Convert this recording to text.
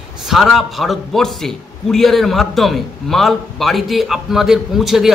সারা ভারতবর্ষে কুরিয়ারের মাধ্যমে মাল বাড়িতে আপনাদের পৌঁছে দেওয়া।